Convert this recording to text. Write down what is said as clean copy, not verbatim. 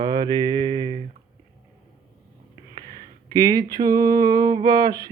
কিছু।